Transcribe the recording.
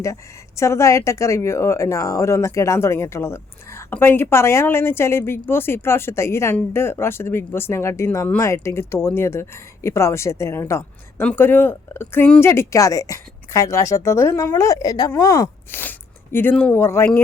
ചെറുതായിട്ടൊക്കെ റിവ്യൂ പിന്നെ ഓരോന്നൊക്കെ ഇടാൻ തുടങ്ങിയിട്ടുള്ളത്. അപ്പോൾ എനിക്ക് പറയാനുള്ളതെന്ന് വെച്ചാൽ ബിഗ് ബോസ് ഈ പ്രാവശ്യത്തെ, ഈ രണ്ട് പ്രാവശ്യത്തെ ബിഗ് ബോസിനെക്കാട്ടി നന്നായിട്ട് എനിക്ക് തോന്നിയത് ഈ പ്രാവശ്യത്തെയാണ് കേട്ടോ. നമുക്കൊരു ക്രിഞ്ചടിക്കാതെ, കഴിഞ്ഞ പ്രാവശ്യത്തത് നമ്മൾ എന്നമ്മോ ഇരുന്ന് ഉറങ്ങി.